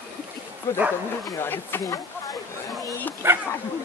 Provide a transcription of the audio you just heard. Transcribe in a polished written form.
Ko da to ne.